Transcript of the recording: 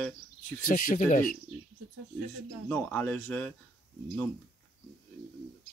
Ci wszyscy wtedy się wydarzy. Że coś się wydarzy. No, ale że no,